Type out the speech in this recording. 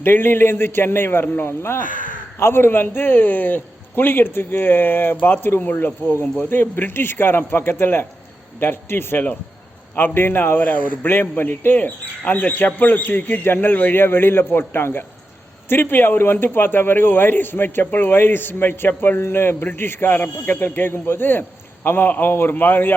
டெல்லியிலேருந்து சென்னை வரணுன்னா அவர் வந்து குளிக்கிறதுக்கு பாத்ரூம் உள்ள போகும்போது பிரிட்டிஷ்காரன் பக்கத்தில் டர்ட்டி ஃபெலோ அப்படின்னு அவரை ஒரு ப்ளேம் பண்ணிவிட்டு அந்த செப்பலை தூக்கி ஜன்னல் வழியாக வெளியில் போட்டாங்க. திருப்பி அவர் வந்து பார்த்த பிறகு "Where is my chappal, where is my செப்பல்னு பிரிட்டிஷ்காரன் பக்கத்தில் கேட்கும்போது அவன் ஒரு மாதிரியாக.